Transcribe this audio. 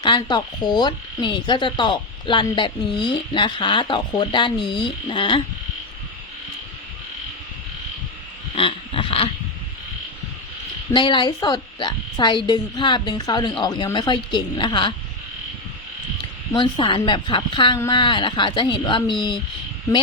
การตอกโค้ดนี่ก็จะตอกรันแบบนี้นะคะ ตอกโค้ดด้านนี้นะ นะคะ ในไลฟ์สดอะใช้ดึงภาพดึงเข้าดึงออกยังไม่ค่อยเก่งนะคะ มวลสารแบบคับข้างมากนะคะ จะเห็นว่ามีเม็ด